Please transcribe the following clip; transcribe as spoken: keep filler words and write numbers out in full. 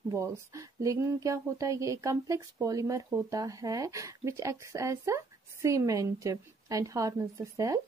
Walls. Lignin क्या होता है? ये एक कॉम्प्लेक्स पॉलीमर होता है which acts as a cement and hardens the cell.